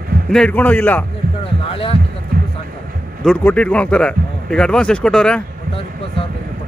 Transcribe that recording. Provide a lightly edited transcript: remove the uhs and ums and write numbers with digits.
ಇನ್ನೂ ಇಟ್ಕೊಂಡು ಹೋಗಿಲ್ಲ? ನಾಳೆ ಇಲ್ಲ ತಪ್ಪು ಸಾಯಂಕಾಲ. ದುಡ್ಡು ಕೊಟ್ಟು ಇಟ್ಕೊಂಡು ಹೋಗ್ತಾರೆ. ಈಗ ಅಡ್ವಾನ್ಸ್ ಎಷ್ಟು ಕೊಟ್ಟವ್ರೆ? ಕೊಟ್ಟವ್ರು 20,000.